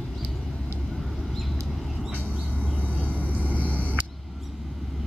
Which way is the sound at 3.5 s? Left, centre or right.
Left.